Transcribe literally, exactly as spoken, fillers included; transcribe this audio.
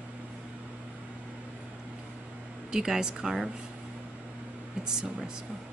Do you guys carve? It's so restful.